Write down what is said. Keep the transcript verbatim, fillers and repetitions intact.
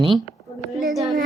ని.